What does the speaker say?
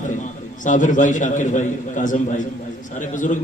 साबिर भाई, शाकिर भाई, काज़म भाई, सारे बुजुर्ग।